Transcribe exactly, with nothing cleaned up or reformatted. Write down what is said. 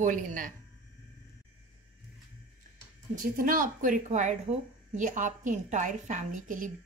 वो लेना है। जितना आपको रिक्वायर्ड हो, ये आपकी इंटायर फैमिली के लिए।